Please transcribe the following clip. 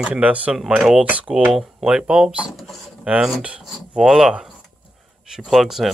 Incandescent, my old school light bulbs, and voila, she plugs in.